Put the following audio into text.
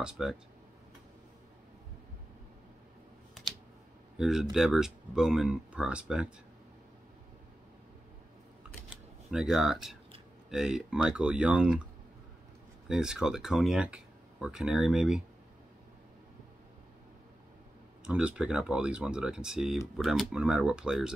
Prospect. Here's a Devers Bowman prospect. And I got a Michael Young, I think it's called the Cognac or Canary maybe. I'm just picking up all these ones that I can see, no matter what players.